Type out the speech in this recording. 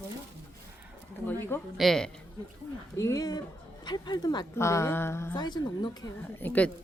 어떤 거 이거? 예. 이게 88도 맞던데 아. 사이즈 넉넉해요. 그러니까.